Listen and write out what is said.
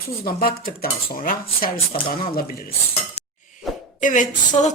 Tuzuna baktıktan sonra servis tabağına alabiliriz. Evet, salata.